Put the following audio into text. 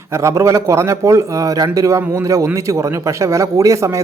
Rubber വില കുറഞ്ഞപ്പോൾ 2 രൂപ 3 രൂപ ഒന്നിച്ച് കുറഞ്ഞു. പക്ഷേ വില കൂടിയ സമയത്ത്